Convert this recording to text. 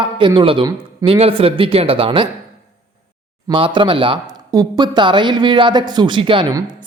എന്നുള്ളതും നിങ്ങൾ ശ്രദ്ധിക്കേണ്ടതാണ്. മാത്രമല്ല, ഉപ്പ് തറയിൽ വീഴാതെ സൂക്ഷിക്കാനും.